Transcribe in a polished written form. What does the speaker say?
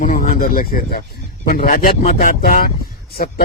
म्हणून हा लक्ष द्यायचा. पण राज्यात मात्र आता 27.